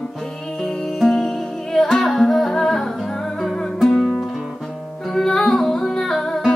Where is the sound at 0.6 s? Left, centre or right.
Centre.